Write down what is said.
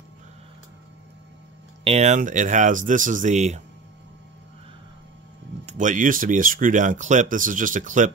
And it has, this is the, what used to be a screw down clip. This is just a clip.